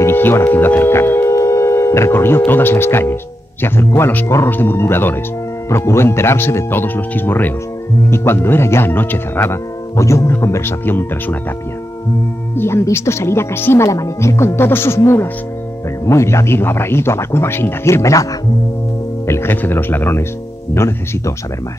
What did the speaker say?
Dirigió a la ciudad cercana. Recorrió todas las calles, se acercó a los corros de murmuradores, procuró enterarse de todos los chismorreos, y cuando era ya noche cerrada, oyó una conversación tras una tapia. Y han visto salir a Casim al amanecer con todos sus mulos. El muy ladino habrá ido a la cueva sin decirme nada. El jefe de los ladrones no necesitó saber más.